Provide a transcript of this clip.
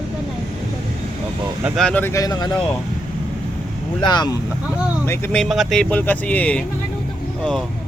Opo. Nag-ano rin kayo ng ano? Ulam. Oo. May mga table kasi eh. May mga luto ko. Oo.